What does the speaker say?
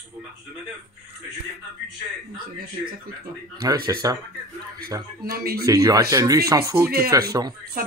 Vos marges de manœuvre. Je veux dire, un budget. C'est de sa faute, quoi. Ouais, c'est ça. Ça. Non, mais C'est du racket. Lui, il s'en fout, de toute façon. Ça.